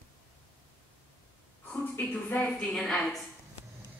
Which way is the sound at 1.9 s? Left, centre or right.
Left.